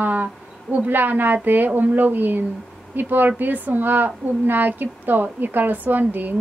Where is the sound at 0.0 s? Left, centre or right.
Right.